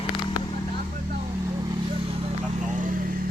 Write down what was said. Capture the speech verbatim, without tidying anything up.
รับรอง